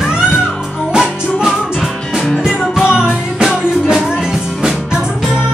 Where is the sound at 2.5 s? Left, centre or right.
Centre.